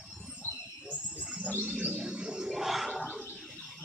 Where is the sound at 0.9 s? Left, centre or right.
Right.